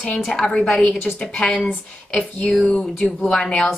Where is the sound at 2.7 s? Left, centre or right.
Left.